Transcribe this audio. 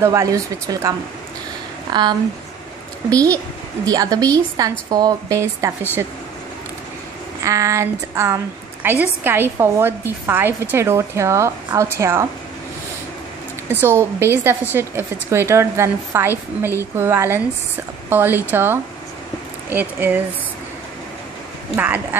Values which will come. B, the other B stands for base deficit, and I just carry forward the 5 which I wrote here out here. So base deficit, if it's greater than 5 milliequivalents per liter, it is bad.